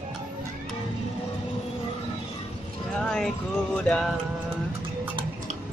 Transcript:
Naik kuda.